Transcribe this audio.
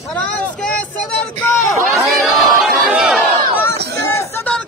France के सदर को, फ्रांस के सदर।